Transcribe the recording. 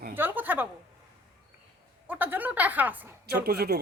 জল কোথায় পাবো? ওটার জন্য ওটা রাখা আছে। ছোট ছোট।